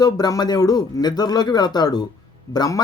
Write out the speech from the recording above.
బ్రహ్మదేవుడు నిద్రలోకి వెళతాడు. బ్రహ్మ.